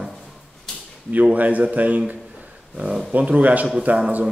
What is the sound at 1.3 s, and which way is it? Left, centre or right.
Speech, right.